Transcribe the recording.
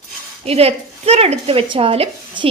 ഇത് എത്ര എടുത്ത് വെച്ചാലും.